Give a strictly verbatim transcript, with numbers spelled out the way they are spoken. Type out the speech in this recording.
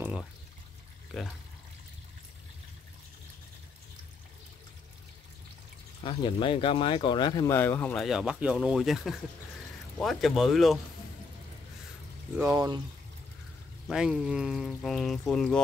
Mọi người. Ok. Đó, nhìn mấy con cá mái con rá thấy mê quá, không lại giờ bắt vô nuôi chứ. Quá trời bự luôn. Gold, mấy con full gold.